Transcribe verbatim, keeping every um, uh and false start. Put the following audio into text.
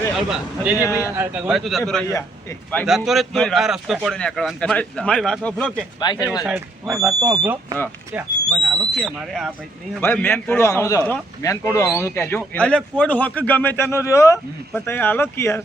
અલ્પા, જજે ભાઈ, આ કાકા. ભાઈ, તું જતો રહે. ભૈયા, એ, જતો રહે તું, આ રસ્તો પડે નીકળવાનું કરજે. મારી મારી વાત સાંભળો કે એ બાઈક ચાલવા સાહેબ, મારી વાત તો સાંભળો. હા. એ, મને હાલો કે મારે આ ભાઈ નહીં ભાઈ, મેન કોડો આનો છે, મેન કોડો આનો છે, કહેજો એને. અલે કોડ હોક ગમે તેનો રહ્યો, હમ. પણ તઈ હાલો કે યાર.